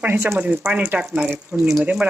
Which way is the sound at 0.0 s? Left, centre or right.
Right.